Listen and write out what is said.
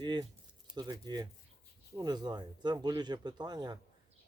І все-таки, ну не знаю, це болюче питання.